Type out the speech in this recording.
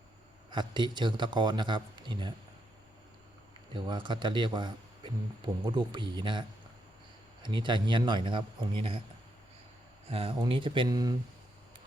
อัฐิเชิงตะกอนนะครับนี่นะ เดี๋ยวว่าเขาจะเรียกว่าเป็นผงกระดูกผีนะฮะ อันนี้จะเฮี้ยนหน่อยนะครับ องค์นี้นะฮะ องค์นี้จะเป็น